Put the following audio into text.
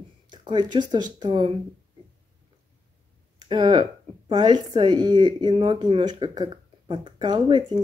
Такое чувство, что пальцы и ноги немножко как подкалывает. Я не